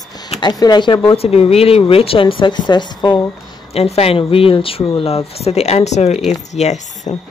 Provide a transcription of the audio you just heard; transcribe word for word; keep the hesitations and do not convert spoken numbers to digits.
I feel like you're about to be really rich and successful and find real true love. So the answer is yes.